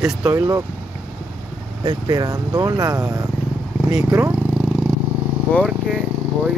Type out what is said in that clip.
Estoy esperando la micro porque voy.